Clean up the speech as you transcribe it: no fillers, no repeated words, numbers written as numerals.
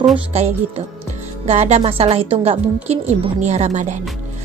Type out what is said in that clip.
Kurus kayak gitu. Gak ada masalah itu, gak mungkin, imbuh Nia Ramadhani.